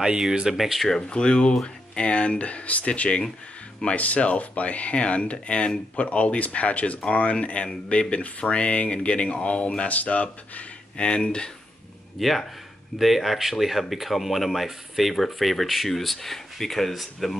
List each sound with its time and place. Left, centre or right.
0.2 s speech: centre
0.8 s speech: centre
12.2 s speech: centre